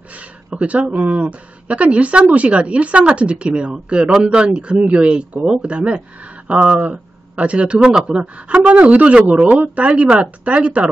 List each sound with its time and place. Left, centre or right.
0.6 s speech: right